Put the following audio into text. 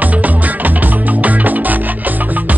(no speech)